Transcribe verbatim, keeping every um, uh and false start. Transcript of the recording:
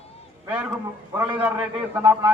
Merugu Muralidhar Reddy son of.